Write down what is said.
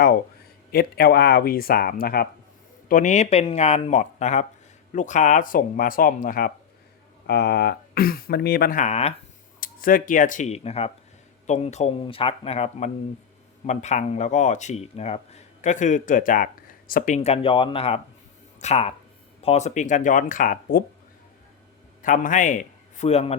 9 SLR V3 นะครับ ตัวนี้เป็นงาน mod นะครับ ลูกค้าส่งมาซ่อมนะครับ มันมีปัญหา เสื้อเกียร์ฉีกนะครับ ตรงธงชักนะครับ มันพังแล้วก็ฉีกนะครับ ก็คือเกิดจากสปริงกันย้อนนะครับ ขาด พอสปริงกันย้อนขาดปุ๊บ ทำให้เฟืองมัน